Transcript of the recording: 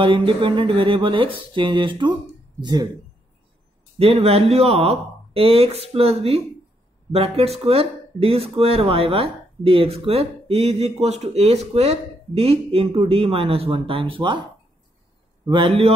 Independent variable x changes to z. Then value of ax plus b bracket square d square y by dx square is equals to a square d into d minus 1 times y. Value.